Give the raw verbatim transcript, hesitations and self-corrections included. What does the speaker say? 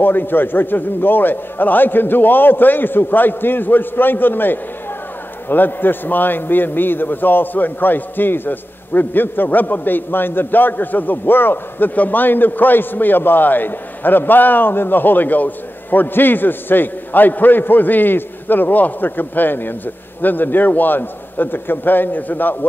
According to his riches and glory. And I can do all things through Christ Jesus which strengthened me. Let this mind be in me that was also in Christ Jesus. Rebuke the reprobate mind, the darkness of the world, that the mind of Christ may abide and abound in the Holy Ghost. For Jesus' sake, I pray for these that have lost their companions, then the dear ones, that the companions are not